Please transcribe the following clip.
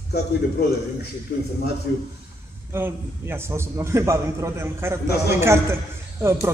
Kako ide prodaja, imaš li tu informaciju? Ja se osobno ne bavim prodajom karata, ali karte.